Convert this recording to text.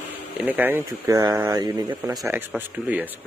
Ini kayaknya juga unitnya pernah saya ekspos dulu ya.